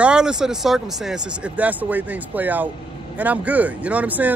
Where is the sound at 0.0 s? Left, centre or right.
Centre.